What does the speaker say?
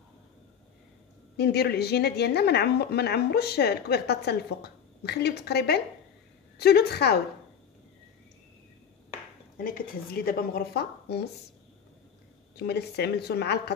نديروا العجينة ديالنا ما نعمروش الكويغطات حتى الفوق، نخليو تقريبا ثلث خاوي. أنا كتهز لي دابا مغرفه ونص، نتوما الا استعملتوا المعلقة.